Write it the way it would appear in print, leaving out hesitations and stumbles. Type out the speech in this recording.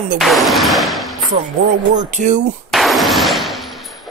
The world, from World War II.